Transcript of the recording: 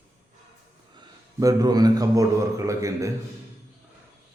ബെഡ്റൂമിന് cupboard വർക്കുകളൊക്കെ ഉണ്ട്.